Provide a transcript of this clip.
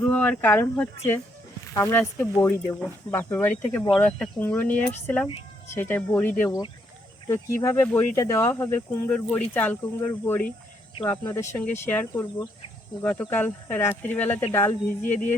হওয়ার কারণ হচ্ছে আমরা আজকে বড়ি দেব। বাপের বাড়ি থেকে বড় একটা কুমড়ো নিয়ে এসেছিলাম, সেটাই বড়ি দেব। তো কিভাবে বড়িটা দেওয়া হবে, কুমড়োর বড়ি, চাল কুমড়োর বড়ি, তো আপনাদের সঙ্গে শেয়ার করব। গতকাল রাত্রিবেলাতে ডাল ভিজিয়ে দিয়ে।